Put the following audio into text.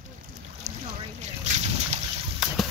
No, right here.